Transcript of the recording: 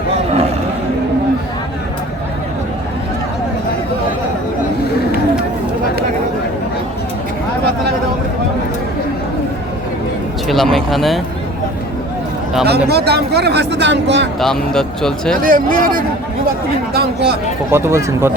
ছিলাম এখানে। দাম করে ভাসতে দাম কর। দাম দর চলছে। কত বলছেন? কত?